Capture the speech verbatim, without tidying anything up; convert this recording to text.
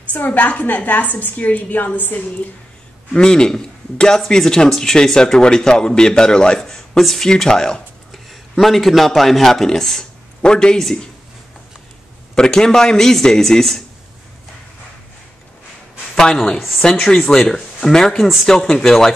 So we're back in that vast obscurity beyond the city. Meaning, Gatsby's attempts to chase after what he thought would be a better life was futile. Money could not buy him happiness, or Daisy. But it can buy him these daisies. Finally, centuries later, Americans still think their life